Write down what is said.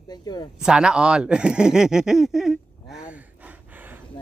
Adventure. Sana all. Yan.